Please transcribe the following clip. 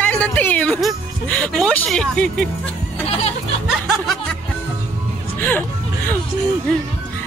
Representative. Mushi.